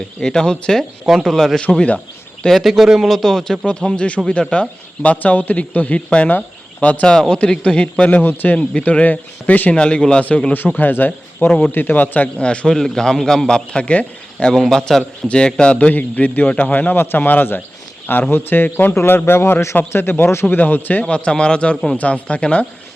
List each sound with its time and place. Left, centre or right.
0.2 s a man's voice: centre
3.7 s a man's voice: centre; by 8.5 s left
8.5 s a man's voice: left
12.4 s a man's voice: centre
12.7 s a man's voice: centre
14.5 s a man's voice: centre; by 21.0 s left
21.0 s a man's voice: centre